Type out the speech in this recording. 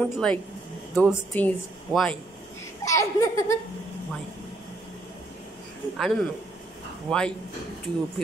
Like those things. Why? Why? I don't know. Why do people?